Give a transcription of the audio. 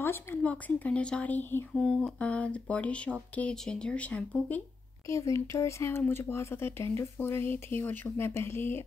आज मैं अनबॉक्सिंग करने जा रही हूँ बॉडी शॉप के जिंजर शैम्पू की। के विंटर्स हैं और मुझे बहुत ज़्यादा डैंड्रफ हो रही थी और जो मैं पहले